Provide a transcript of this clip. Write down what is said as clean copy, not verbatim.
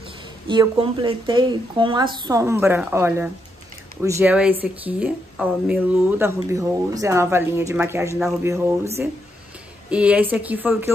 E eu completei com a sombra, olha. O gel é esse aqui, ó, Melu da Ruby Rose, a nova linha de maquiagem da Ruby Rose. E esse aqui foi o que eu